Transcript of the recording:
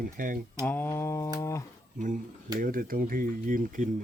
แห้ง อ๋อ มันเหลวแต่ตรงที่ยืนกิน